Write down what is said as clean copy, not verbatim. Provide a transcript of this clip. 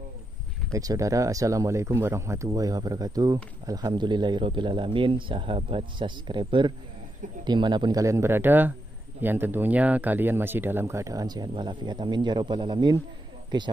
Baik saudara, assalamualaikum warahmatullahi wabarakatuh. Alhamdulillahirobbilalamin. Sahabat subscriber dimanapun kalian berada, yang tentunya kalian masih dalam keadaan sehat walafiat. Amin ya robbal alamin. Oke.